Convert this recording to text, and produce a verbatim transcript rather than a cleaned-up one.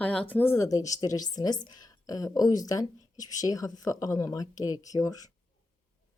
Hayatınızı da değiştirirsiniz. O yüzden hiçbir şeyi hafife almamak gerekiyor.